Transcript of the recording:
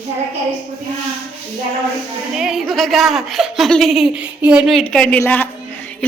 ಇವಾಗ ಅಲ್ಲಿ ಏನೂ ಇಟ್ಕೊಂಡಿಲ್ಲ.